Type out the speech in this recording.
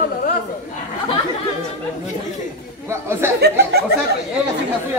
O sea que ella es hija suya.